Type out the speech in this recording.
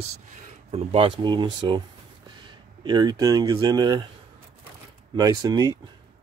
From the box movement, so everything is in there nice and neat.